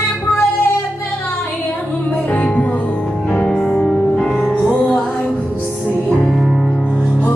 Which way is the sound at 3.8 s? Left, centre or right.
Centre.